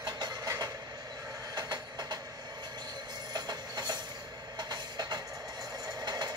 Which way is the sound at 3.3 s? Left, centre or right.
Right.